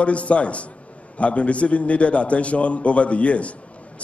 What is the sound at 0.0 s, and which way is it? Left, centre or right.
A man's voice, left.